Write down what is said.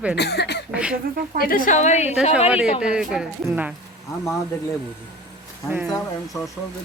এটা সবারই। এটা সবারই, এটা না। আমার মা দেখলে বুঝি হ্যান্ডসাম এবং সহজ সরল।